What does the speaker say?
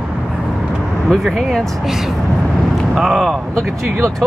Move your hands. Oh, look at you. You look totally.